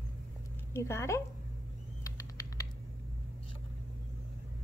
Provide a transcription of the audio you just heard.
You got it?